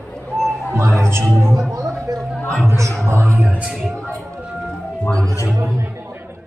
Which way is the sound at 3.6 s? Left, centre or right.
Centre.